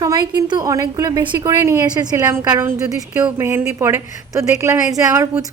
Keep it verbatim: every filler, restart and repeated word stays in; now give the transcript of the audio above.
সময় কিন্তু অনেকগুলো বেশি করে নিয়ে এসেছিলাম, কারণ যদি কেউ মেহেন্দি পরে। তো দেখলাম এই যে আমার পুচকু।